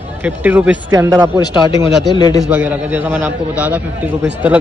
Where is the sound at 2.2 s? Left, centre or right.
Centre.